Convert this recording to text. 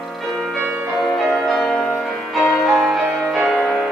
(no speech)